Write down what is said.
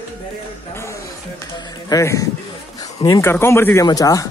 ಏ, ನೀನ್ ಕರ್ಕೊಂಡ್ ಬರ್ತಿದ್ಯಾ ಮಚ್ಚ?